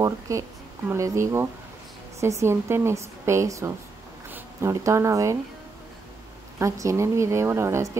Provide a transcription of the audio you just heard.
Porque, como les digo, se sienten espesos. Ahorita van a ver aquí en el video, la verdad es que